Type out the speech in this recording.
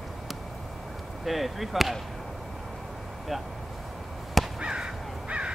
Okay, 3-5. Yeah.